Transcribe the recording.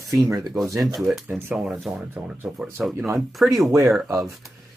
Femur that goes into it, and so on and so on and so on and so forth. So, you know, I'm pretty aware of